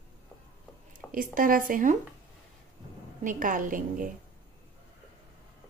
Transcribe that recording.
इस तरह से हम निकाल लेंगे।